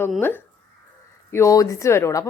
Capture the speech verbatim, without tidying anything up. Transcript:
ഒന്ന് യോജിച്ച് വരുള്ളൂ. അപ്പം.